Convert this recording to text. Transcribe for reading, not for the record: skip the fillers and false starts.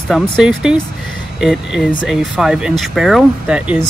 Thumb safeties. It is a 5-inch barrel that is